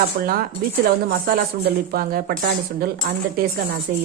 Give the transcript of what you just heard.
சாப்பிட்லாம். பீச்சில் வந்து மசாலா சுண்டல் விற்பாங்க, பட்டாணி சுண்டல், அந்த டேஸ்ட்டில் நான் செய்ய.